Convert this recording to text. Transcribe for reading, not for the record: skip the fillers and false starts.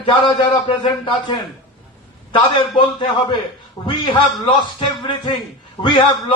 যারা যারা প্রেজেন্ট আছেন, তাদের বলতে হবে, we have lost everything, we have.